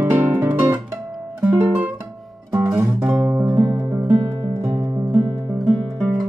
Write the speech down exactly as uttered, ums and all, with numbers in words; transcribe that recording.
(no speech)